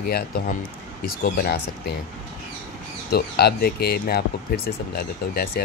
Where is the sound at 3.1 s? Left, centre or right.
Left.